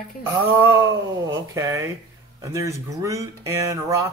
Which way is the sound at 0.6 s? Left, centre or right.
Centre.